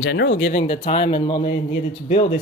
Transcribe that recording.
General, given the time and money needed to build this.